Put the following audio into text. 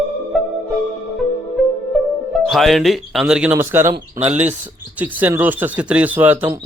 Hi అండి, అందరికీ నమస్కారం. నల్లీస్ చిక్స్ అండ్ రోస్టర్స్కి తిరిగి స్వాగతం.